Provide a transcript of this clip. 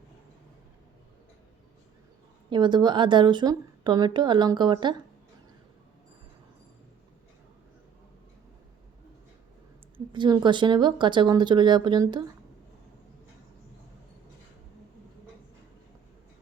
এবার দেবো আদা রসুন, টমেটো আর লঙ্কা বাটা। কিছুক্ষণ কষে নেব কাঁচা গন্ধ চলে যাওয়া পর্যন্ত।